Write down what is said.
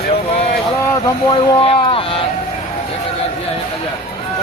હાલો, jumbo આવ્યો. 1000 થયા, 1000.